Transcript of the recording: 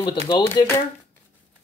With the gold digger.